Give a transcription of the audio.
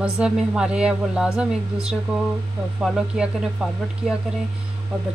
मज़हब में हमारे है वो लाज़म एक दूसरे को फॉलो किया करें, फॉरवर्ड किया करें और।